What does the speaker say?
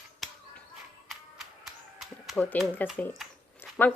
โปรตีนkasi.